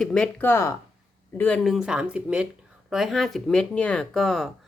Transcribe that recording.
เม็ดก็ เดือนหนึ่ง30 เม็ด150 เม็ดเนี่ยก็